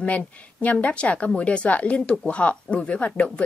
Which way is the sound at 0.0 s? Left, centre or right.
Left.